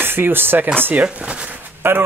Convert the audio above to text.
Few seconds here. I don't